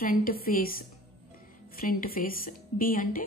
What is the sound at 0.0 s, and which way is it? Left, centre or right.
Speech, left.